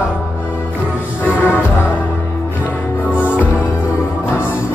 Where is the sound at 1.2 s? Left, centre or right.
Left.